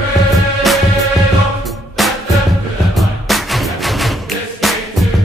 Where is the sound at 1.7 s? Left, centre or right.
Centre.